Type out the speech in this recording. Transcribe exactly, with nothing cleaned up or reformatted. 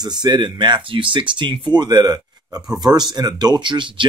Said in Matthew sixteen four that a, a perverse and adulterous